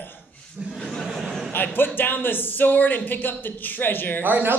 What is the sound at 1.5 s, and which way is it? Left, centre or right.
A man's voice, left.